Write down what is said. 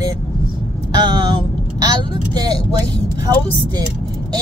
I looked at what he posted.